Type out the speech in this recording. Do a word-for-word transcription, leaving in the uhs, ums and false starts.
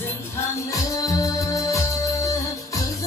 थांनो।